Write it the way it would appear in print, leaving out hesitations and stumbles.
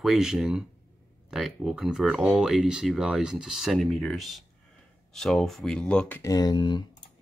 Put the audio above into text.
Equation that will convert all ADC values into centimeters. So if we look in